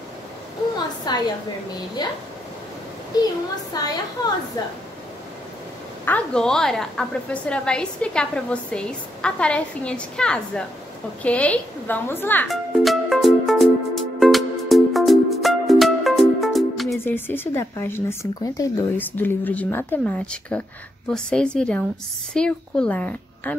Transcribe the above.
Uma saia vermelha e uma saia rosa. Agora, a professora vai explicar para vocês a tarefinha de casa, ok? Vamos lá! No exercício da página 52 do livro de matemática, vocês irão circular a